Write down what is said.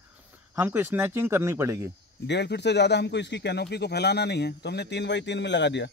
हमको स्नैचिंग करनी पड़ेगी। 1.5 फीट से ज़्यादा हमको इसकी कैनोपी को फैलाना नहीं है, तो हमने 3 बाई 3 में लगा दिया।